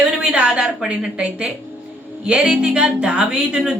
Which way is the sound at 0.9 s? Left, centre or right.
Centre.